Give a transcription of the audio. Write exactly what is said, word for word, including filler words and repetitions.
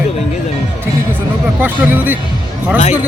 ভেঙে যাবেন। ঠিকই কইছেন, নৌকা কষ্ট করে যদি খরচ করে।